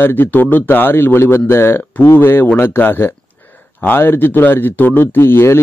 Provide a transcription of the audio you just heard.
1996இல் வெளிவந்த பூவே உனக்காக, 1997.